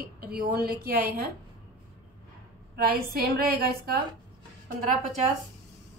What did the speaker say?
Rayon लेके आए हैं। प्राइस सेम रहेगा इसका 1550।